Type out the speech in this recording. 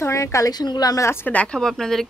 ধরনের কালেকশনগুলো আমরা আজকে দেখাবো আপনাদের।